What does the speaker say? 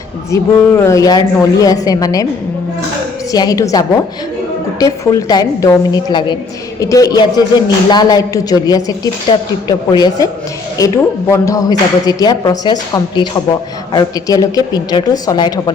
যিবোৰ ইয়াৰ নলী আছে, মানে চিয়াহীটো যাব, গোটেই full time 10 minute লাগে। এতিয়া ইয়াত যে নীলা লাইটটো জ্বলি আছে, টিপ টপ টিপ টপ কৰি আছে, এইটো বন্ধ হৈ যাব যেতিয়া প্ৰচেছ কমপ্লিট হ'ব আৰু তেতিয়ালৈকে প্ৰিণ্টাৰটো চলাই থ'ব।